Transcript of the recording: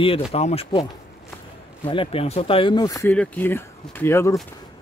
E tal, mas pô, vale a pena. Só tá eu e meu filho aqui, o Pedro.